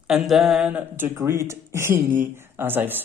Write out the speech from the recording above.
And then the great Heaney, as I've